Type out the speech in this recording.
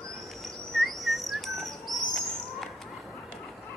(no speech)